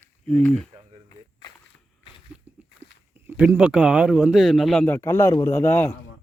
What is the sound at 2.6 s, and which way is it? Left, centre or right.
Walk, centre.